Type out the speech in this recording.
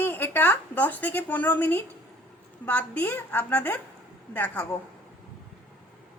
এটা 10 থেকে 15 মিনিট বাদ দিয়ে আপনাদের দেখাবো।